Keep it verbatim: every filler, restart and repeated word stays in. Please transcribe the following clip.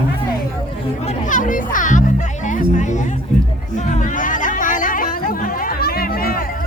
เข้าที่สาม มาแล้วมาแล้วมาแล้วแม่แม่